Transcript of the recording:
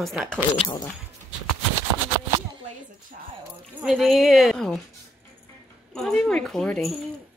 It's not clean. Hold on. You act like it's a child. It is. Oh. Not even recording.